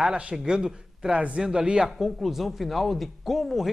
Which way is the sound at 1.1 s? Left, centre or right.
Right.